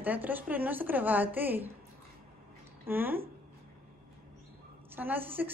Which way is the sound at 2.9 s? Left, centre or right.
Centre.